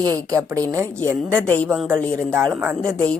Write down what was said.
அப்படின்னு எந்த தெய்வங்கள் இருந்தாலும் அந்த தெய்வ.